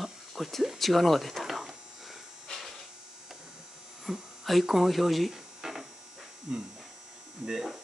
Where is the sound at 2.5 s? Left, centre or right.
Centre.